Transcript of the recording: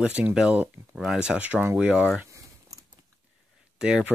Lifting belt, remind us how strong we are. Dare.